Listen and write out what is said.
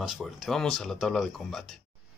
Más fuerte. Vamos a la tabla de combate.